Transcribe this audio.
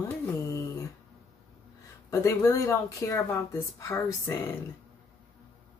Money. But they really don't care about this person.